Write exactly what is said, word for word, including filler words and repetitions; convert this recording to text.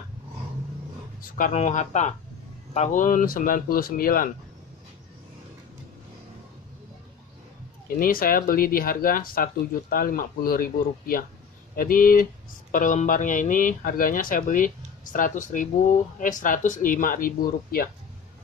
Soekarno-Hatta tahun sembilan puluh sembilan. Ini saya beli di harga satu juta lima puluh ribu rupiah. Jadi per lembarnya ini harganya saya beli seratus ribu, eh seratus lima ribu rupiah.